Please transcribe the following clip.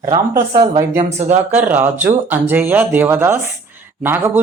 Ramprasad, వైద్యం సుధాకర్, రాజు, అంజయ్య, దేవదాస్, నాగభూషణ్.